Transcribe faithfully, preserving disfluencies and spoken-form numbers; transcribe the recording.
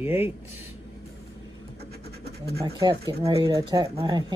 Eight. And my cat's getting ready to attack my